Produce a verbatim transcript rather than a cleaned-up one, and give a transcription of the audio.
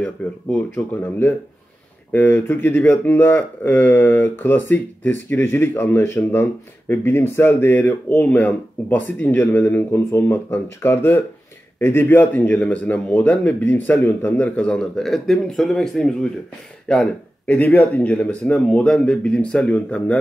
Yapıyor. Bu çok önemli. E, Türk Edebiyatı'nda e, klasik tezkirecilik anlayışından ve bilimsel değeri olmayan basit incelemelerin konusu olmaktan çıkardı. Edebiyat incelemesine modern ve bilimsel yöntemler kazandırdı. Evet, demin söylemek istediğimiz buydu. Yani edebiyat incelemesine modern ve bilimsel yöntemler.